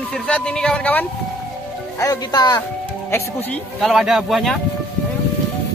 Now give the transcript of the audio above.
Sirsat ini kawan-kawan. Ayo kita eksekusi kalau ada buahnya. Ayo.